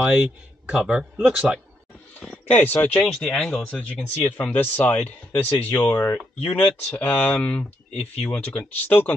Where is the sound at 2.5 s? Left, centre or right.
Left.